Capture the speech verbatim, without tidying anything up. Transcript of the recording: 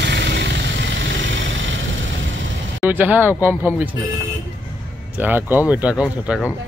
ଚାହା ଆଉ କମ୍ ଫମ୍ କିଛି ନାହିଁ, ଚାହା କମ୍, ଏଟା କମ୍, ସେଟା କମ୍।